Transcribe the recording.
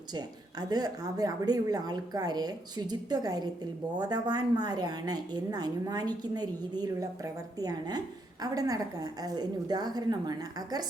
അത് അവിടെയുള്ള ആൾക്കാർ ശുചിത്വ കാര്യത്തിൽ ബോധവാന്മാരാണ് എന്ന് അനുമാനിക്കുന്ന രീതിയിലുള്ള പ്രവൃത്തിയാണ് അവിടെ നടക്കുക. അതിന് ഉദാഹരണമാണ് അഗർ.